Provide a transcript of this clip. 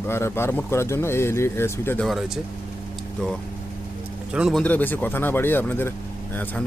বার mode করার জন্য এই সুইচটা দেওয়া রয়েছে। তো চলুন বন্ধুরা, বেশি কথা না বাড়িয়ে আপনাদের।